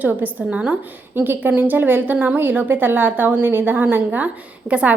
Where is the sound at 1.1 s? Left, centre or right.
Right.